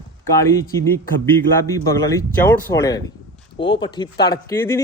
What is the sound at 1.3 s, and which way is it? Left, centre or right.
Speech, centre.